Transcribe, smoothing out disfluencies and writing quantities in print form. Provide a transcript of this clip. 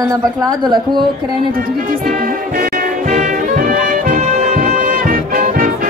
Na Baklado lahko krenete tudi tisti, ki.